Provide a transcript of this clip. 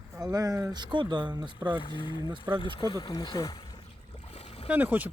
Але шкода, насправді шкода, тому що я не хочу.